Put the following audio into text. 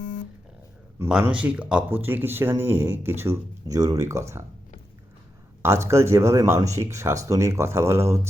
মানসিক অপচিকিৎসা নিয়ে কিছু জরুরি কথা। আজকাল যেভাবে মানসিক স্বাস্থ্য নিয়ে কথা বলা হচ্ছে।